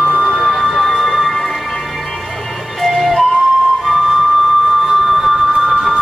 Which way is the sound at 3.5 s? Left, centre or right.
Centre.